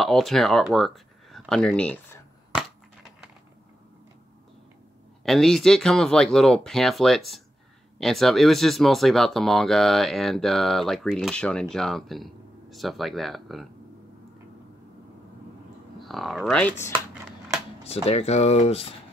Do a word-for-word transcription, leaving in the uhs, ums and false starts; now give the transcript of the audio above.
Alternate artwork underneath. And these did come with like little pamphlets and stuff. It was just mostly about the manga and uh, like reading Shonen Jump and stuff like that. But, all right. So there goes.